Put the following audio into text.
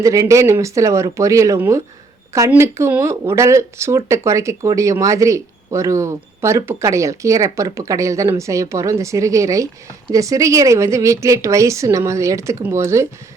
2 நிமிஷத்தில் ஒரு பொரியலும் கண்ணுக்கும் உடல் சூட்டை குறைக்கக்கூடிய மாதிரி ஒரு பருப்பு கடையல், கீரை பருப்பு கடையல் தான் நம்ம செய்ய போகிறோம். இந்த சிறுகீரை வந்து வீக்லி ட்வைஸ் நம்ம எடுத்துக்கும் போது.